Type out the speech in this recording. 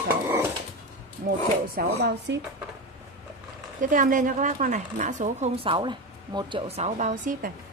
1,6 triệu bao ship. Tiếp theo em lên cho các bác con này, mã số 06 này, 1,6 triệu bao ship này.